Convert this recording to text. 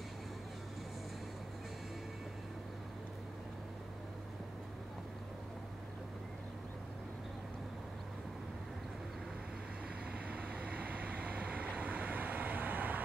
(no speech)